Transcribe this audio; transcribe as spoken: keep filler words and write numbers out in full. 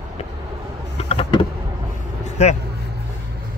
(no speech)